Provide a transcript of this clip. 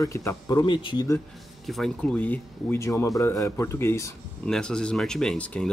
Que está prometida, que vai incluir o idioma português nessas Smart Bands, que ainda